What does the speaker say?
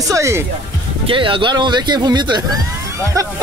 Isso aí. Agora vamos ver quem vomita.